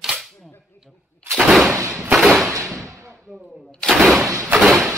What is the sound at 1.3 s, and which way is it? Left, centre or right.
Gunshot, centre.